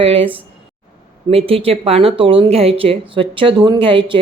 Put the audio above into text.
वेळेस मेथीचे पानं तोडून घ्यायचे, स्वच्छ धुवून घ्यायचे.